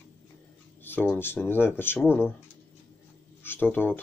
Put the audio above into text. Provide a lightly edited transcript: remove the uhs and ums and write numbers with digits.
Солнечная. Не знаю почему, но что-то вот.